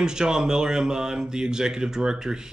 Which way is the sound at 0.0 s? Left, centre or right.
Centre.